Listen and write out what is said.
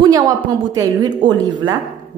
Kounye a w ap pran boutèy lwil oliv la.